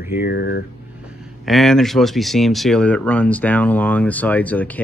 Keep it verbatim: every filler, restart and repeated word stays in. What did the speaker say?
Here. And there's supposed to be seam sealer that runs down along the sides of the